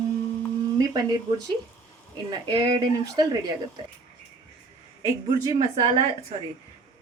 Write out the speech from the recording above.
Yummy paneer bhurji ಇನ್ನು 2 ನಿಮಿಷದಲ್ಲಿ ready ಆಗುತ್ತೆ. ಎಗ್ ಬುರ್ಜಿ ಮಸಾಲ, ಸಾರಿ.